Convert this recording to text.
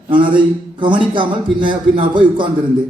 நான் அதை கவனிக்காமல் பின்னால் போய் உட்கார்ந்திருந்தேன்.